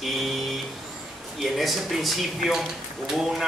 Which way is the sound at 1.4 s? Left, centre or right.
Centre.